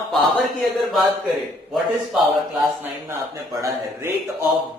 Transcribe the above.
Power की अगर बात करें, what is power? Class 9 में आपने पढ़ा है, रेट ऑफ।